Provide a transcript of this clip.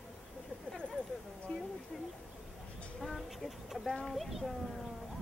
Teal or Chinese? It's about.